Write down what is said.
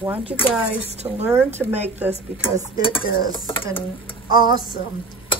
I want you guys to learn to make this because it is an awesome